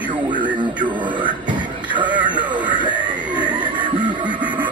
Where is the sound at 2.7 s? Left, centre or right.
Centre.